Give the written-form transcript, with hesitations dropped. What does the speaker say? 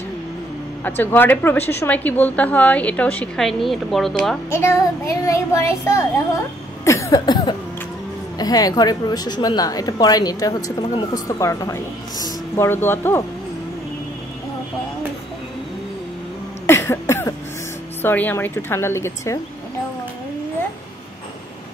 আচ্ছা, ঘরে প্রবেশের সময় কি বলতে হয় এটাও শিখায়নি, এটা বড় দোয়া। হ্যাঁ, ঘরে প্রবেশের সময় না, এটা পড়ায়নি, এটা হচ্ছে তোমাকে মুখস্থ করানো হয়নি, বড় দোয়া তো। সরি, আমার একটু ঠান্ডা লেগেছে।